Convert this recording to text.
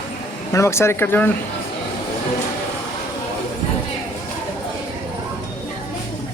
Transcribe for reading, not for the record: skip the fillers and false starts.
Madam ఒకసారి ఇక్కడ చూడండి.